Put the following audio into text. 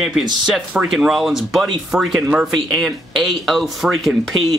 Champion Seth freaking Rollins, Buddy freaking Murphy, and AO freaking P.